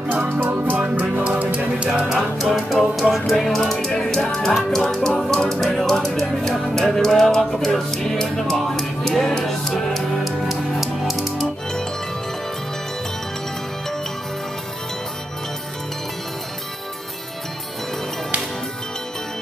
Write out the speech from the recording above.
Corn, gold corn, bring along a demijohn. Hot corn, cold corn, bring along a demijohn. Hot corn, cold corn, bring along a demijohn. Fare thee well, Uncle Bill, see you in the morning. Yes, sir.